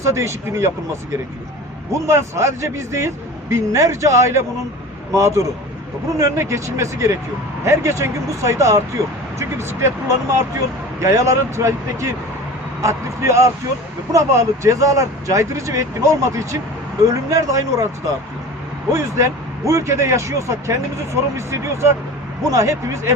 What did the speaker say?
Değişikliğinin yapılması gerekiyor. Bundan sadece biz değil, binlerce aile bunun mağduru. Bunun önüne geçilmesi gerekiyor. Her geçen gün bu sayıda artıyor. Çünkü bisiklet kullanımı artıyor, yayaların trafikteki aktifliği artıyor ve buna bağlı cezalar caydırıcı ve etkin olmadığı için ölümler de aynı orantıda artıyor. O yüzden bu ülkede yaşıyorsak, kendimizi sorumlu hissediyorsak buna hepimiz el